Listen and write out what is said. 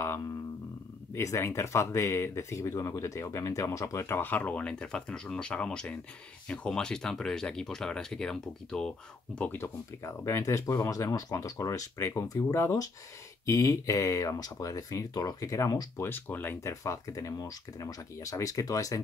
Desde la interfaz de Zigbee2MQTT. Obviamente vamos a poder trabajarlo con la interfaz que nosotros nos hagamos en Home Assistant, pero desde aquí pues la verdad es que queda un poquito complicado. Obviamente después vamos a tener unos cuantos colores preconfigurados y vamos a poder definir todos los que queramos pues con la interfaz que tenemos aquí. Ya sabéis que toda esta